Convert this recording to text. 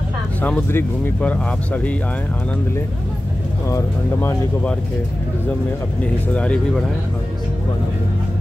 सामुद्रिक भूमि पर आप सभी आएँ, आनंद लें और अंडमान निकोबार के टूरिज्म में अपनी हिस्सेदारी भी बढ़ाएं और इसको आनंद लें।